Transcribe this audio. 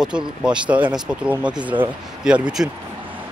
Batur başta Enes Batur olmak üzere diğer bütün